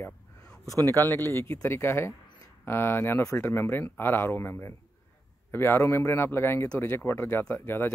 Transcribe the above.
आप। उसको निकालने के लिए एक ही तरीका है, nano filter membrane और RO membrane. अभी RO membrane आप लगाएंगे तो रिजेक्ट वाटर ज़्यादा।